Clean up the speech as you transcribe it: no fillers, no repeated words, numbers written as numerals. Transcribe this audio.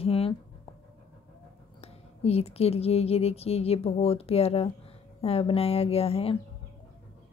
हैं ईद के लिए। ये देखिए, ये बहुत प्यारा बनाया गया है।